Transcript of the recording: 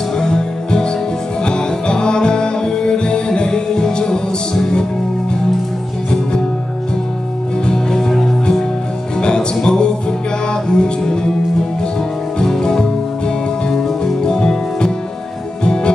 Times I thought I heard an angel sing about some old forgotten dreams.